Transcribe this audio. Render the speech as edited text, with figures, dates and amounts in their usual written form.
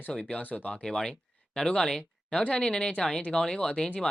ဆိုပြီးပြောဆိုသွားခဲ့ပါတယ်။နောက်တို့ကလည်းနောက်ထပ်နေ့နည်းနည်းကြာရင်ဒီကောင်လေးကိုအသင်းကြီးမှာ